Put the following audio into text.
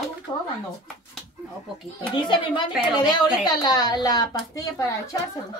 Todo, no. No, poquito. Y dice mi mami que le dé ahorita la pastilla para echársela.